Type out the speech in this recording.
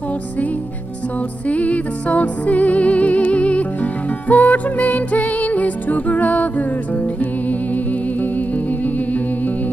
Salt sea, the salt sea, the salt sea, for to maintain his two brothers and he.